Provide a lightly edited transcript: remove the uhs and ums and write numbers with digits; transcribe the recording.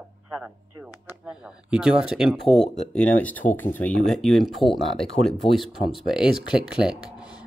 7, 2, You do have to import, you know, it's talking to me. You import that. They call it voice prompts, but it is click, click.